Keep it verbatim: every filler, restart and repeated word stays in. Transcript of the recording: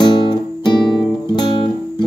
(no speech)